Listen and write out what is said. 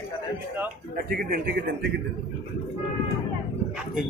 Ticket দেন, ticket দেন, ticket দেন।